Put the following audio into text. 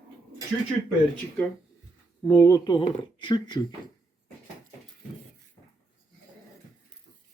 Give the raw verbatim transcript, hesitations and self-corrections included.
Чуть-чуть перчика молотого, чуть-чуть.